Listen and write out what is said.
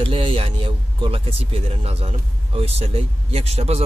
سەلەیە، یعنی ئەو گۆڵەکە چی پێ دەرن نازانم، ئەوەی سەلەی یەک شتە بەس.